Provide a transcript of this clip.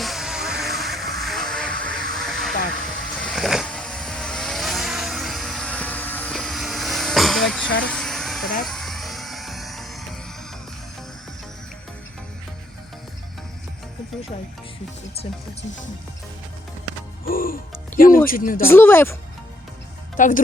Так. Давайте ще раз. Вперед. Приближай чуть-чуть цим. Я не чуть не вдарив. Зловив. Так,